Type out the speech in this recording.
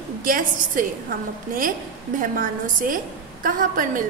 Guest से, हम अपने मेहमानों से कहाँ पर मिलते?